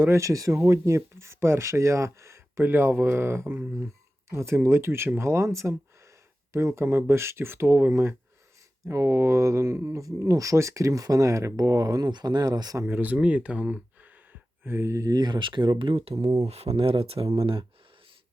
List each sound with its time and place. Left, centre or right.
0.0 s speech: right
12.8 s speech: right
14.6 s speech: right